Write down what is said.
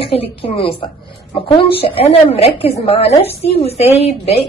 الكنيسة، ما كنش أنا مركز مع نفسي وسايب باقي.